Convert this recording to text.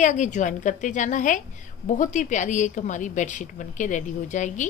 आगे ज्वाइन करते जाना है। बहुत ही प्यारी एक हमारी बेडशीट बनके रेडी हो जाएगी।